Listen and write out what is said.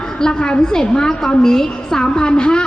ราคาพิเศษมากตอนนี้ 3,500